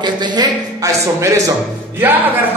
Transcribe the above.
कहते हैं आइसोमेरिज्म। या अगर